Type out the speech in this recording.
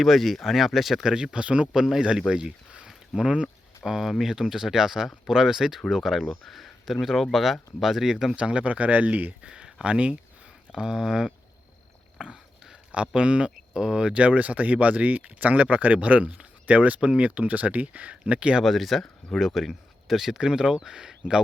पाहिजे आणि आपल्या शेतकऱ्याची फसवणूक पण नाही झाली पाहिजे. म्हणून मी हे तुमच्यासाठी असा पुराव्यासहित व्हिडिओ करायलो. तर मित्रांनो बघा, बाजरी एकदम चांगल्या प्रकारे आली आहे आणि आपण ज्यावेळेस आता ही बाजरी चांगल्या प्रकारे भरण त्यावेळेस पण मी एक तुमच्यासाठी नक्की ह्या बाजरीचा व्हिडिओ करीन. तर शेतकरी मित्रांनो, गाव.